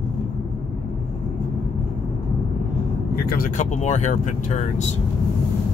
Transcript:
Here comes a couple more hairpin turns.